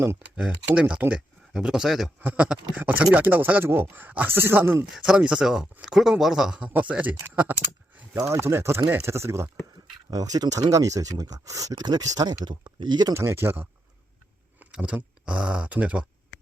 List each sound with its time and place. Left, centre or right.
0.3 s a man's voice: centre
2.2 s speech: centre
4.9 s a man's voice: centre
6.7 s speech: right
8.3 s speech: right
10.1 s speech: right
12.8 s speech: right
13.1 s speech: right
14.7 s a man's voice: centre